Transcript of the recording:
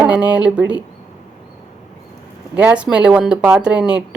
ನೆನೆಯಲು ಬಿಡಿ. ಗ್ಯಾಸ್ ಮೇಲೆ ಒಂದು ಪಾತ್ರೆಯನ್ನು ಇಟ್ಟು.